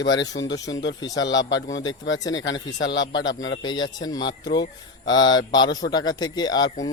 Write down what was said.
এবারে সুন্দর সুন্দর ফিশার লাভবার্ডগুলো দেখতে পাচ্ছেন। এখানে ফিশার লাভবার্ড আপনারা পেয়ে যাচ্ছেন মাত্র 1200 টাকা থেকে আর।